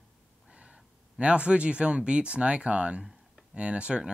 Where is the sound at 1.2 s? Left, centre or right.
Right.